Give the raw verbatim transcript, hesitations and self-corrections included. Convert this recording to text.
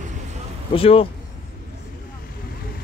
Bonjour.